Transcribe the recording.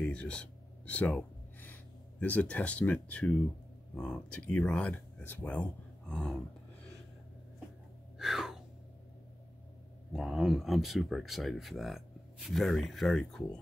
Ages. So this is a testament to Erod as well. Wow, I'm super excited for that. Very, very cool.